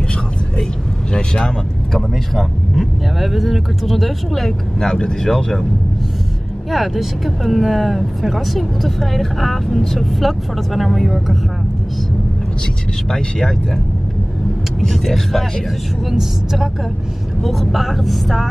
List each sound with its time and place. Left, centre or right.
1.1 s speech: left
2.0 s speech: centre
3.2 s speech: centre
4.7 s speech: centre
6.7 s speech: centre
13.1 s speech: centre
14.8 s speech: centre
16.1 s speech: centre